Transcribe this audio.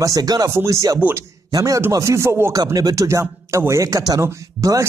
Sɛ Ghana fo mu nsi abot. Nyame adom a, FIFA World Cup ne bɛtɔ dwa ɛwɔ yɛ kata no Black.